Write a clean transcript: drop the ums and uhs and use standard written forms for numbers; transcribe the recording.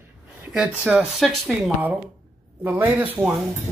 It's a 16 model, the latest one.